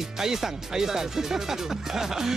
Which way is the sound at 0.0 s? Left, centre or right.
Centre.